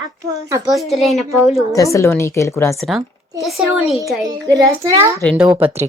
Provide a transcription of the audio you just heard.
అపోస్తలుడైన పౌలు థెస్సలొనీకయులకు రాసిన థెస్సలొనీకయులకు రాసిన రెండవ పత్రిక.